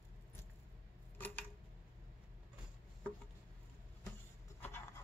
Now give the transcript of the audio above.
(no speech)